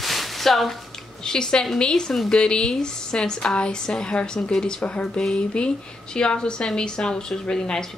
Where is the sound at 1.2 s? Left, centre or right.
Centre.